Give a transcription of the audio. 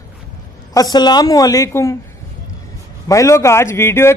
अस्सलामुअलैकुम भाई लोग, आज वीडियो।